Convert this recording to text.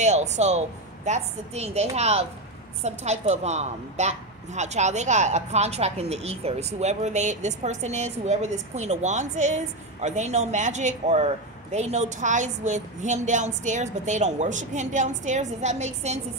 So that's the thing. They have some type of child, they got a contract in the ethers. Whoever this person is, whoever this Queen of Wands is, or they know magic, or they know ties with him downstairs, but they don't worship him downstairs. Does that make sense? It's